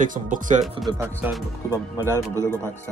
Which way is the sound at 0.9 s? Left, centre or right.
Centre.